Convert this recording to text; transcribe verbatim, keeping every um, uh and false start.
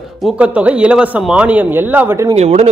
ஊக்கத்தொகை, இலவச மானியம் எல்லாவற்றையும் நீங்கள் உடனே.